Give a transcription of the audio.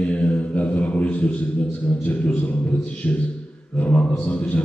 De altfel, acolo este o secvență când încerc eu să-l îmbrățișez pe Armand Assante și.